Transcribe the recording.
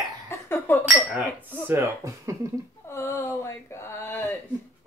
Alright, so. Oh my gosh.